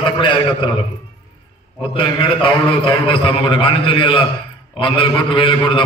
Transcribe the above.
అప్పుడే అధికత్తలకు మొత్తం, ఎందుకంటే తౌడు బస్తా అమ్ముకుంటే కానీ ఇలా వందల కోట్లు వేల కోట్లు.